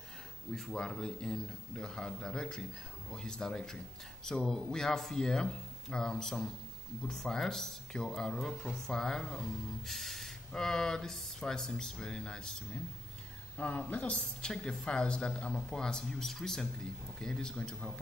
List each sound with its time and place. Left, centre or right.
0.5 s speech: centre
13.6 s speech: centre